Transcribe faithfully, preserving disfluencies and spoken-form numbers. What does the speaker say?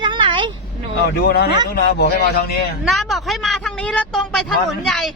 ทางไหน หนู เอาดูนะนี่นุนาบอกให้มาทางนี้ นาบอกให้มาทางนี้แล้วตรงไปถนนใหญ่